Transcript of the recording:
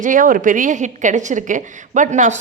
விஜயா ஒரு பெரிய ஹிட் கிடச்சிருக்கு. பட் நான்